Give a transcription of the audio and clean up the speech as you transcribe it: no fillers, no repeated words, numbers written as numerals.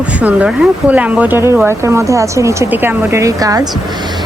সুন্দর, হ্যাঁ, ফুল এমব্রয়ডারির ওয়ার্কের মধ্যে আছে, নিচের দিকে এমব্রয়ডারির কাজ।